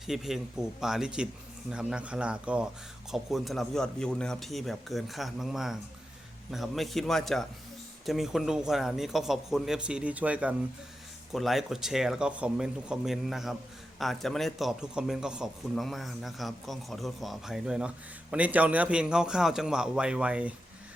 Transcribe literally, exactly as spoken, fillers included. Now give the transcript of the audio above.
ที่เพลงปู่ปาริจิตนะครับนาคราก็ขอบคุณสำหรับยอดวิวนะครับที่แบบเกินคาดมากๆนะครับ ไม่คิดว่าจะจะมีคนดูขนาดนี้ก็ขอบคุณ FC ที่ช่วยกัน กดไลค์กดแชร์แล้วก็คอมเมนต์ทุกคอมเมนต์นะครับ อาจจะไม่ได้ตอบทุกคอมเมนต์ก็ขอบคุณมากๆนะครับก็ขอโทษขออภัยด้วยเนาะวันนี้เจ้าเนื้อเพลงคร่าวๆจังหวะไวๆ